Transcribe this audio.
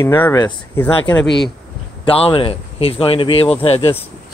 Nervous. He's not going to be dominant. He's going to be able to just